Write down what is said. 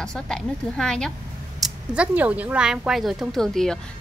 Sản xuất tại nước thứ hai nhé. Rất nhiều những loa em quay rồi, thông thường thì.